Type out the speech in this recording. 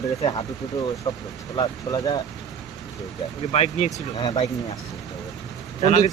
গেছে, হাঁটু টুটু সব ছোলা ছোলা যা হয়েছে। ওকে বাইক নিয়েছিল? হ্যাঁ, বাইক নিয়ে আসছে। জানা গেছে।